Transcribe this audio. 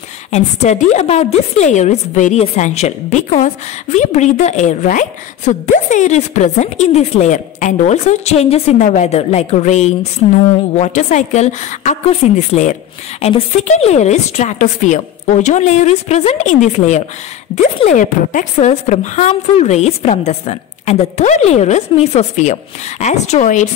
And study about this layer is very essential because we breathe the air, right? So this air is present in this layer, and also changes in the weather like rain, snow, water cycle occurs in this layer. And the second layer is stratosphere. Ozone layer is present in this layer. This layer protects us from harmful rays from the sun. And the third layer is mesosphere. Asteroids,